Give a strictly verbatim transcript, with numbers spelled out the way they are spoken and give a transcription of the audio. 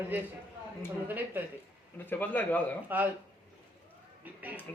చేసి అందుకనే ఇస్తుంది. అంటే చపాతీలా కాదా? కాదు.